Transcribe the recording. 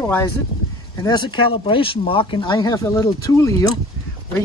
It, and there's a calibration mark, and I have a little tool here where